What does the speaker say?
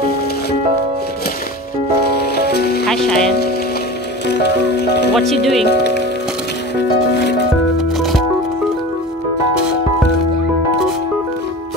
Hi Cheyenne. What you doing?